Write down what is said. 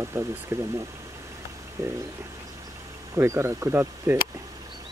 ったですけども、これから下って。